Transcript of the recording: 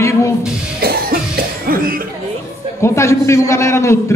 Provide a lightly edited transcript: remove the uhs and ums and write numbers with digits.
Contagem comigo, galera, no